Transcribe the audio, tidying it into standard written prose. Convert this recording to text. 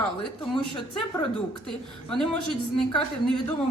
Тому що це продукти, вони можуть зникати в невідомому.